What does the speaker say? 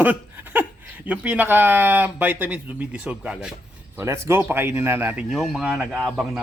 Yung pinaka vitamins dumidissolve kaagad. So let's go, pakainin na natin yung mga nag-aabang na.